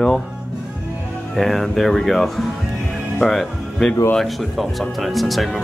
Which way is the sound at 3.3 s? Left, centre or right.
Centre.